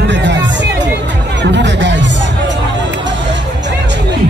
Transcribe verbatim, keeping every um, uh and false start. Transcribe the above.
The guys. We do the guys.